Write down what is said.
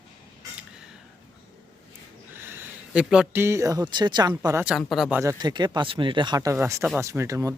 এই প্লটটি হচ্ছে চানপাড়া বাজার থেকে 5 মিনিটের হাঁটার রাস্তা, 5 মিনিটের মধ্যে।